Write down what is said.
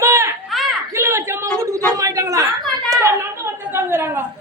இளவரசி அம்மா வீட்டுக்கு தூரம் ஆயிட்டாங்களா? நந்தவனத்தை தாங்குறாங்க.